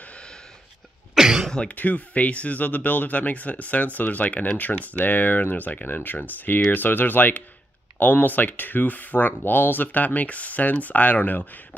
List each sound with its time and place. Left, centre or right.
0.0 s a sound: left
1.1 s cough: centre
1.5 s speech: centre
1.8 s speech: left